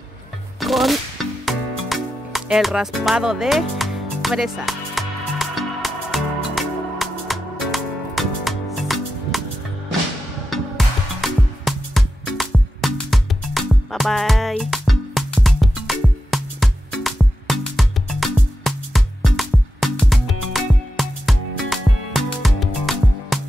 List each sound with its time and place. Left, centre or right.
0.6 s music: centre
11.1 s music: centre